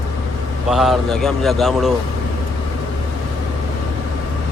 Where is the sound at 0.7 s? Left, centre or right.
Centre.